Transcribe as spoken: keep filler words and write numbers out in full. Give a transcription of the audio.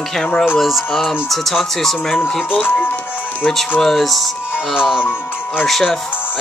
Camera was um, to talk to some random people, which was um, our chef.